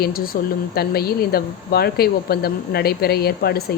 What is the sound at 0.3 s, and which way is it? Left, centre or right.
Speech, left.